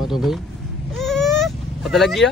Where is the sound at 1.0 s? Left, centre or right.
Centre.